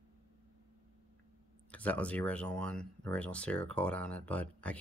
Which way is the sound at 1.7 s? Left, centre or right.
Centre.